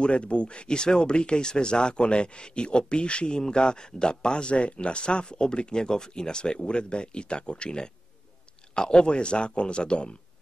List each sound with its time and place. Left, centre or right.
0.0 s speech: left